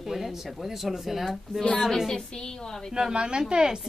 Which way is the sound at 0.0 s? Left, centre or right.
Centre.